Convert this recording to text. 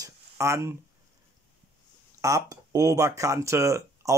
An, ab, Oberkante,